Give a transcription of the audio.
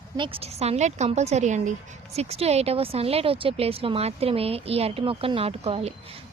Next sunlight compulsory అండి. 6 to 8 hours sunlight వచ్చే ప్లేస్లో మాత్రమే ఈ అరటి మొక్కను నాటుకోవాలి.